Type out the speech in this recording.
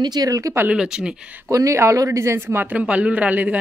చీరలకి పళ్ళులు వచ్చినాయి, కొన్ని all over డిజైన్స్కి మాత్రం పళ్ళులు రాలేదు.